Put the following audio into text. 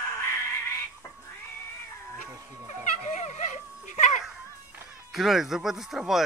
Kirolek, zrób to strawowe.